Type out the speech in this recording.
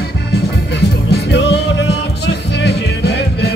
Mówiąc zbiorę, a się nie będę.